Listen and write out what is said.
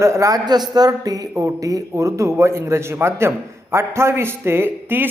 राज्यस्तर TOT Urdu व इंग्रजी माध्यम 28 ते 30.